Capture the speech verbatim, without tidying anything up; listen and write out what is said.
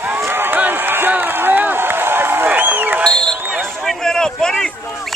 Nice job, Red! String that out, buddy!